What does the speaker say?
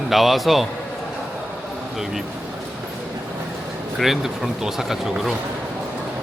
나와서 여기 그랜드 프론트 오사카 쪽으로.